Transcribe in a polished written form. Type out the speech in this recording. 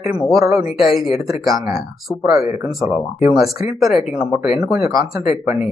ஓரளவு நீட்டாக எழுதி எடுத்திருக்காங்க. சூப்பராகவே இருக்குன்னு சொல்லலாம். இவங்க ஸ்கிரீன் பிளே ரைட்டிங்ல மட்டும் இன்னும் கொஞ்சம் கான்சென்ட்ரேட் பண்ணி